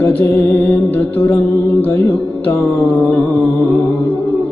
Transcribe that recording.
गजेन्द्रतुरङ्गयुक्तां।